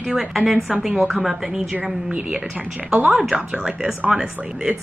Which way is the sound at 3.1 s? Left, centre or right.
Centre.